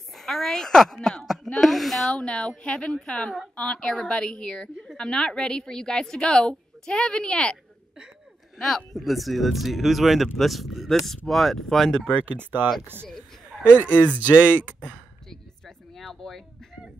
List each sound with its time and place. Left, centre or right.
0.1 s speech: centre
2.0 s a woman's voice: left
8.5 s speech: centre
13.8 s speech: left
14.3 s speech: right
15.2 s a sound: centre